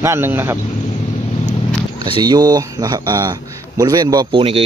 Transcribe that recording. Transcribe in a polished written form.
งานหนึ่งนะครับ ก็สิอยู่นะครับ บริเวณบ่อปูนี่ก็